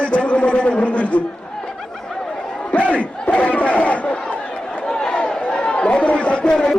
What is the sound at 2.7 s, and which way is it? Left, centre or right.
Battle cry, left.